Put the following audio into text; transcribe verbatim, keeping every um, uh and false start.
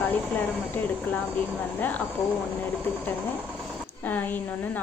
காலிஃப்ளவரை மட்டும் எடுக்கலாம் அப்படின்னு வந்தேன். அப்போது ஒன்று எடுத்துக்கிட்டேங்க. இன்னொன்று.